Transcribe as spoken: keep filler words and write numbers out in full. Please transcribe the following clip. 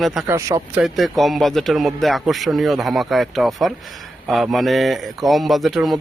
থাকা সবচাইতে কম বাজেটের মধ্যে আকর্ষণীয় ধামাকা একটা অফার, মানে কম বাজেটের মধ্যে।